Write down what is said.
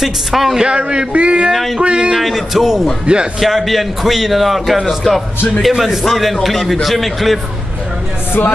Six songs. Caribbean Queen. 1992. Yes. Caribbean Queen and all kind of stuff. Him and Steele and Clevie, Jimmy Cliff.